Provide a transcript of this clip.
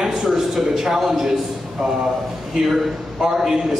Answers to the challenges here are in the